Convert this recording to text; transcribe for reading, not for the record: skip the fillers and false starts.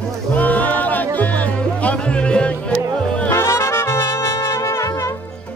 Para que a mí bien me.